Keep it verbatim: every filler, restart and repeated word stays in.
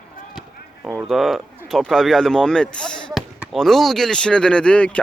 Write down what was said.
Orada top kaybı geldi Muhammed. Anıl gelişine denedi.